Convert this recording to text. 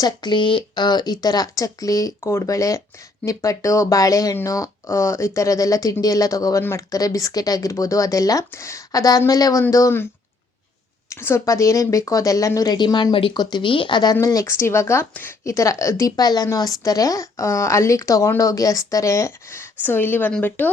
ಚಕ್ಕುಲಿ, ಈ ಥರ ಚಕ್ಕುಲಿ, ಕೋಡುಬಳೆ, ನಿಪ್ಪಟ್ಟು, ಬಾಳೆಹಣ್ಣು, ಈ ಥರದ್ದೆಲ್ಲ ತಿಂಡಿ ಎಲ್ಲ ತೊಗೊಬಂದು ಮಡಗ್ತಾರೆ, ಬಿಸ್ಕೆಟ್ ಆಗಿರ್ಬೋದು ಅದೆಲ್ಲ. ಅದಾದಮೇಲೆ ಒಂದು ಸ್ವಲ್ಪ ಅದೇನೇನು ಬೇಕೋ ಅದೆಲ್ಲನೂ ರೆಡಿ ಮಾಡಿ ಮಡಿಕೋತೀವಿ. ಅದಾದಮೇಲೆ ನೆಕ್ಸ್ಟ್ ಇವಾಗ ಈ ಥರ ದೀಪ ಎಲ್ಲನೂ ಹಚ್ತಾರೆ, ಅಲ್ಲಿಗೆ ತೊಗೊಂಡೋಗಿ ಹಚ್ತಾರೆ. ಸೊ ಇಲ್ಲಿ ಬಂದುಬಿಟ್ಟು.